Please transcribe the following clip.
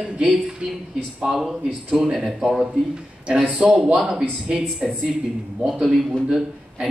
Gave him his power, his throne and authority. And I saw one of his heads as if been mortally wounded, and